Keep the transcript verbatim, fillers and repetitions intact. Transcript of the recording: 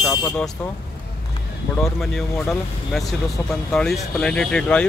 आपका दोस्तों बड़ौत में न्यू मॉडल मैसी दो सौ पैंतालीस प्लेनेटरी ड्राइव।